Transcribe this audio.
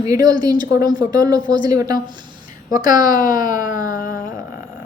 వీడియోలు తీయించుకోవడం, ఫోటోల్లో ఫోజులు ఇవ్వటం ఒక.